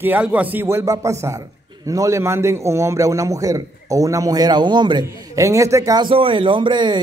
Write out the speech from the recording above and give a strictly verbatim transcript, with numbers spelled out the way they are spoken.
Que algo así vuelva a pasar, no le manden un hombre a una mujer o una mujer a un hombre. En este caso, el hombre...